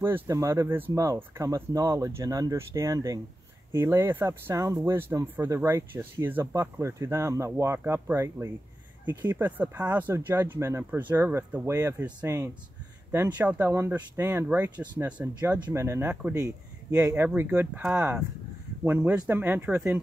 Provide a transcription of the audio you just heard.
Wisdom out of his mouth cometh knowledge and understanding. He layeth up sound wisdom for the righteous. He is a buckler to them that walk uprightly. He keepeth the paths of judgment and preserveth the way of his saints. Then shalt thou understand righteousness and judgment and equity, yea, every good path. When wisdom entereth into